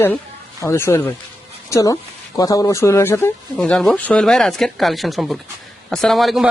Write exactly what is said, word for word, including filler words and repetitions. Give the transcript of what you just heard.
আমাদের সোহেল ভাই। চলুন কথা বলবো সোহেল ভাইয়ের সাথে এবং জানবো সোহেল ভাইয়ের আজকের কালেকশন সম্পর্কে। আসসালামু আলাইকুম।